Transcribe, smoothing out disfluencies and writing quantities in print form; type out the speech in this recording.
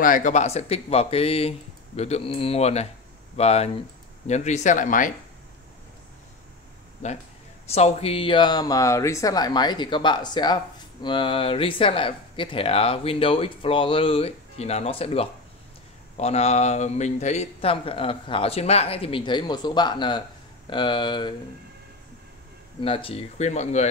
Này các bạn sẽ kích vào cái biểu tượng nguồn này và nhấn reset lại máy. Đấy. Sau khi mà reset lại máy thì các bạn sẽ reset lại cái thẻ Windows Explorer ấy, thì là nó sẽ được. Còn mình thấy tham khảo trên mạng ấy, thì mình thấy một số bạn là chỉ khuyên mọi người.